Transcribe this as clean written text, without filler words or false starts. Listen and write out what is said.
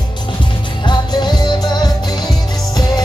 I'll never be the same.